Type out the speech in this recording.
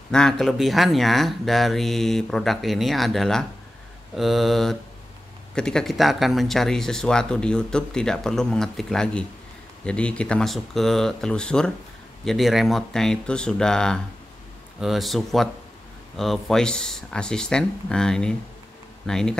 Nah, kelebihannya dari produk ini adalah ketika kita akan mencari sesuatu di YouTube tidak perlu mengetik lagi. Jadi kita masuk ke telusur, jadi remote-nya itu sudah support voice assistant. Nah, ini.